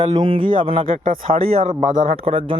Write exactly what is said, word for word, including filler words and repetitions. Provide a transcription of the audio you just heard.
লুঙ্গি, আপনাকে একটা শাড়ি আর বাজার হাট করার জন্য।